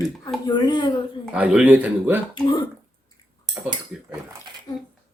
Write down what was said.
아, 열린 애가. 아, 열린 애 찾는 거야? 아빠가 줄게. 아니다. 응.